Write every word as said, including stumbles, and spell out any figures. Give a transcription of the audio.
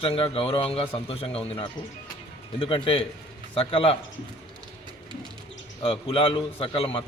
ఇష్టంగా, గౌరవంగా, సంతోషంగా ఉంది నాకు. ఎందుకంటే సకల ఆ, కులాలు, సకల మత.